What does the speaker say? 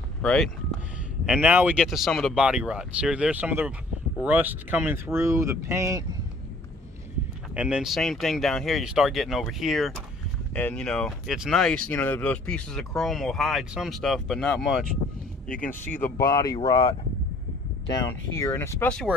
Right? And now we get to some of the body rot. So there's some of the rust coming through the paint. And then same thing down here. You start getting over here. And, you know, it's nice. You know, those pieces of chrome will hide some stuff, but not much. You can see the body rot down here. And especially where